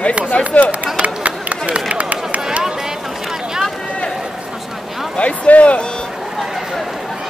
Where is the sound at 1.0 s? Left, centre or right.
Right.